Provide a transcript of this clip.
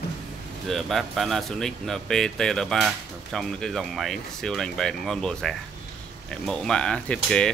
Rửa bát Panasonic NP-TR3 trong cái dòng máy siêu lành bền ngon bổ rẻ. Mẫu mã thiết kế.